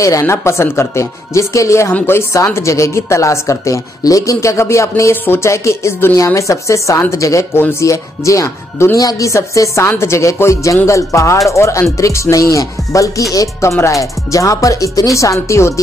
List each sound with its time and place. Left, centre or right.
0.0 s speech: left
5.1 s speech: left